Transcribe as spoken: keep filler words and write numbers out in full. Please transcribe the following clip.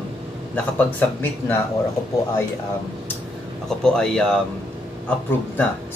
Nakapag-submit na or ako po ay um, ako po ay um, approved na.